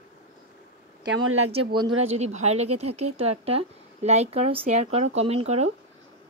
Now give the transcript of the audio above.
কেমন লাগছে বন্ধুরা? যদি ভালো লেগে থাকে তো একটা লাইক করো, শেয়ার করো, কমেন্ট করো।